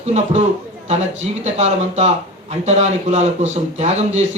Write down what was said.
కున్నప్పుడు తన జీవిత కాలం అంతా అంటరాని కులాల కోసం త్యాగం చేసి.